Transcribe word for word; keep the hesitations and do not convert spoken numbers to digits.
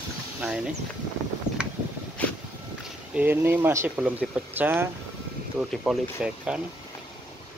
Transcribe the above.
Nah, ini ini masih belum dipecah, tuh di polybagkan.